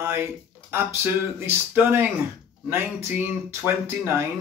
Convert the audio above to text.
My absolutely stunning 1929